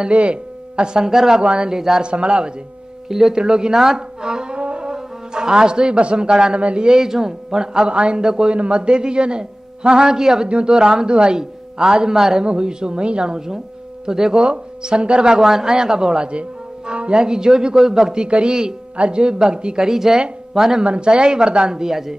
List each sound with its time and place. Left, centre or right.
0.1 s speech: right; by 1.4 s centre
1.4 s speech: right
1.8 s speech: centre
2.0 s speech: right
3.1 s speech: centre
20.8 s speech: right